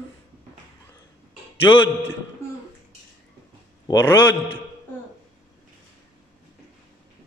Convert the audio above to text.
جود. ورود.